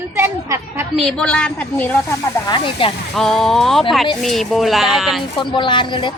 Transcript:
เส้นผัดหมี่โบราณผัดหมี่เราธรรมดาเนี่ยจ้ะ อ๋อ ผัดหมี่โบราณ ยายเป็นคนโบราณกันเลย